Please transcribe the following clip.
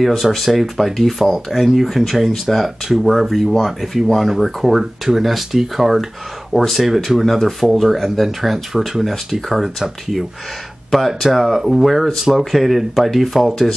Videos are saved by default, and you can change that to wherever you want. If you want to record to an SD card or save it to another folder and then transfer to an SD card, it's up to you. But where it's located by default is